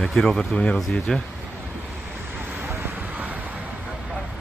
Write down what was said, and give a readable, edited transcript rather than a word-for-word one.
Jaki rower tu nie rozjedzie?